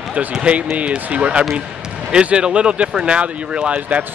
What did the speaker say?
Does he hate me? Is he what? I mean, is it a little different now that you realize that's